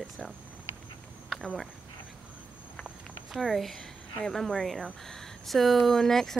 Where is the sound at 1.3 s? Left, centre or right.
Centre.